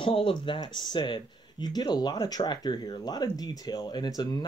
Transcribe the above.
All of that said, you get a lot of tractor here, a lot of detail, and it's a